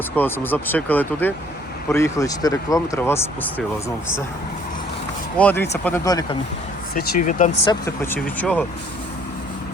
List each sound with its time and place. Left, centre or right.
0.2 s speech: centre
5.4 s speech: centre
6.9 s speech: left
7.7 s speech: centre